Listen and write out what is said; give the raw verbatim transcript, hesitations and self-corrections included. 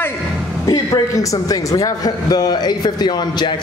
Be breaking some things. We have the eight fifty on jack.